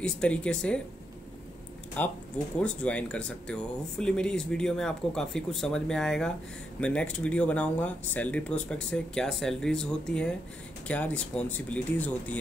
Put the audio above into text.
इस तरीके से आप वो कोर्स ज्वाइन कर सकते हो। होपफुली मेरी इस वीडियो में आपको काफ़ी कुछ समझ में आएगा। मैं नेक्स्ट वीडियो बनाऊंगा सैलरी प्रोस्पेक्ट से, क्या सैलरीज होती है, क्या रिस्पॉन्सिबिलिटीज़ होती है।